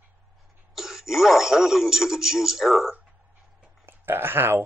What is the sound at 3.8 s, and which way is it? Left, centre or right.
Speech, right.